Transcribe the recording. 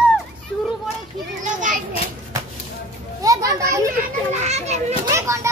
सुरुबाट खिचेर।